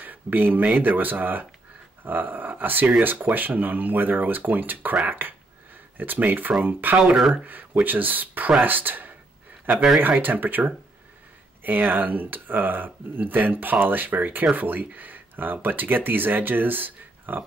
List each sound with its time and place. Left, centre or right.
0.0 s speech: right